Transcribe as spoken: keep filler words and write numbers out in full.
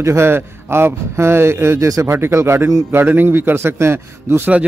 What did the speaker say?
जो है आप जैसे vertical garden gardening भी कर सकते हैं। दूसरा जो।